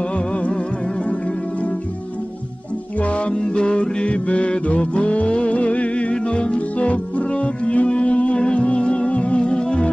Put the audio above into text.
Quando rivedo voi non soffro più.